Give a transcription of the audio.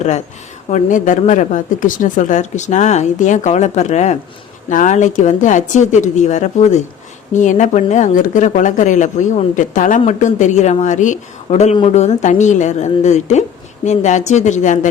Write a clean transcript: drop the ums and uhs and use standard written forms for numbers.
உடனே தர்மரை பார்த்து கிருஷ்ணர் சொல்கிறார், கிருஷ்ணா இது ஏன் கவலைப்படுற, நாளைக்கு வந்து அச்சய திருதி வரப்போகுது, நீ என்ன பண்ணு, அங்கே இருக்கிற குளக்கரையில் போய் உன்ட்டு தலை மட்டும் தெரிகிற மாதிரி உடல் முழுவதும் தண்ணியில் இருந்துட்டு நீ இந்த அச்சய திருதி அந்த